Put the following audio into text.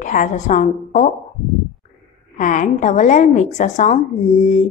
It has a sound O, and double L makes a sound L.